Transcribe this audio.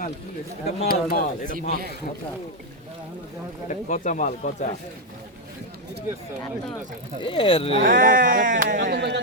এটা মাল, মাল, এটা মাল, এটা কচা মাল, কচা। এ রে।